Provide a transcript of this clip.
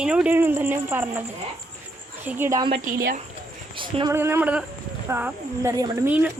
ഇതിനോടാണ് തന്നെ പറഞ്ഞത്, ശരിക്കും ഇടാൻ പറ്റിയില്ല. പക്ഷെ നമ്മൾ നമ്മുടെ എന്താ പറയുക, നമ്മുടെ മീൻ.